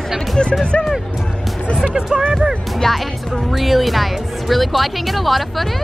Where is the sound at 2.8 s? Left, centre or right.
Centre.